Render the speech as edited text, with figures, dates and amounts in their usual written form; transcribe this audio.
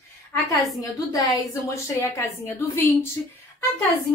A casinha do 10, eu mostrei a casinha do 20, a casinha